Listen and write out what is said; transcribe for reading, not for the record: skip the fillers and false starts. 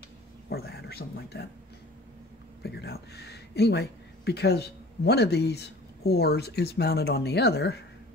Or that, or something like that. Figure it out. Anyway, because one of these oars is mounted on the other,